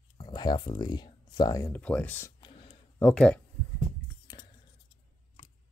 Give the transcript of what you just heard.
half of the thigh into place. Okay.